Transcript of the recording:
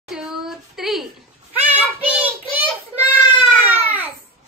2 3. Happy Christmas.